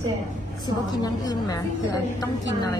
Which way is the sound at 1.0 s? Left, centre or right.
Centre.